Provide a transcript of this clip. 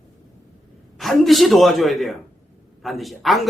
반드시 도와줘야 돼요. 반드시. 안